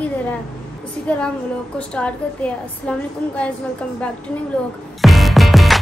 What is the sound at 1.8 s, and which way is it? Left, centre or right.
A woman's voice, centre.